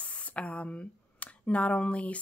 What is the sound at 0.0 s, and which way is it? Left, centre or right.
Speech, left.